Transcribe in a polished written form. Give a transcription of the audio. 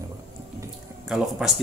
Kalau kepastian.